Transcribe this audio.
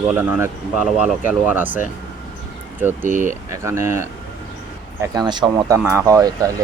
বলেন, অনেক ভালো ভালো খেলোয়াড় আছে। যদি এখানে এখানে সমতা না হয় তাহলে।